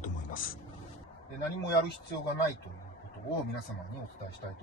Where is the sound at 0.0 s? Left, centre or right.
Left.